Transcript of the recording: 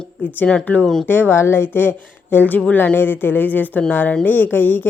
ఇచ్చినట్లు ఉంటే వాళ్ళైతే ఎలిజిబుల్ అనేది తెలియజేస్తున్నారండి. ఇక ఈ.